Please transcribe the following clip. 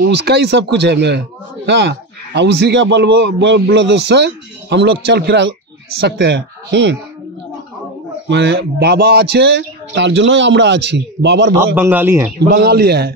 उसका ही सब कुछ है मैं, हाँ, और उसी का बल से हम लोग चल फिरा सकते हैं। মানে বাবা আছে তার জন্যই আমরা আছি। বাবার आप बंगाली हैं? বাঙালি है।